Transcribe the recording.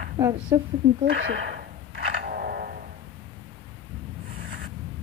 Oh, it's so freaking glitchy.